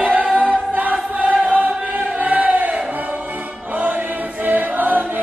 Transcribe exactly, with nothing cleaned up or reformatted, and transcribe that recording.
Za svojho milého bojím się.